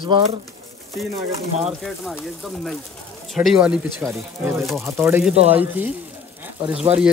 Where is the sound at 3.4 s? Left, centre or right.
Centre.